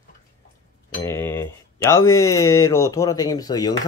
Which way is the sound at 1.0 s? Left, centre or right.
Centre.